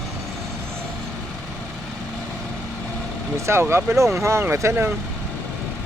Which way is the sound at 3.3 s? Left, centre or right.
Right.